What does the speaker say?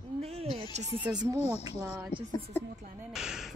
Ne, če sem se zmotila, ne.